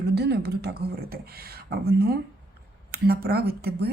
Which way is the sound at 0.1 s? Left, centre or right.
Right.